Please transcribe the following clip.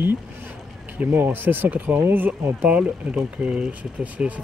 Qui est mort en 1691, en parle, donc c'est